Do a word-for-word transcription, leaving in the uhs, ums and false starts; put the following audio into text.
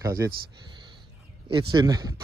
'Cause it's, it's in